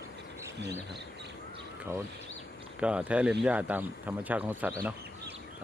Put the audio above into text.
นี่นะครับ เขา ก็แท้เล็มหญ้าตามธรรมชาติของสัตว์อะเนาะ